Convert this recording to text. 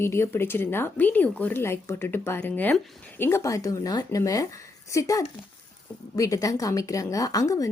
Video பிடிச்சிருந்தா வீடியோவுக்கு ஒரு லைக் போட்டுட்டு பாருங்கள். இங்கே பார்த்தோன்னா நம்ம சித்தார்த் வீட்டை தான் காமிக்கிறாங்க. அங்கே.